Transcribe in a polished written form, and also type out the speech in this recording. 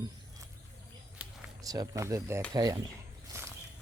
আচ্ছা, আপনাদের দেখাই আমি।